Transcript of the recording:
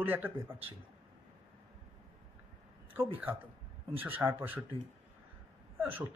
বলে একটা পেপার ছিল, খুব বিখ্যাত, 1960, 65, 70।